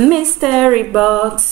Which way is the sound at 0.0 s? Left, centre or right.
Centre.